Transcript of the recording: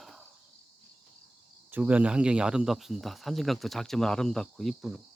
주변의 환경이 아름답습니다. 산진각도 작지만 아름답고 이쁘고.